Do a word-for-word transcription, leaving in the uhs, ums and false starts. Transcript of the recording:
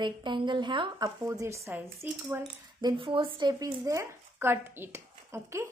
Rectangle have opposite sides equal. Then fourth step is there, cut it. Okay.